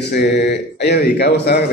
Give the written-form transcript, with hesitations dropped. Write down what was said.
Se haya dedicado a estar.